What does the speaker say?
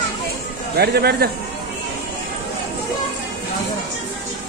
बैठ जा बैठ जा।